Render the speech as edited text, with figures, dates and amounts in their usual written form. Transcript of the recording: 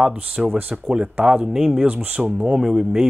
Seu vai ser coletado, nem mesmo seu nome ou e-mail.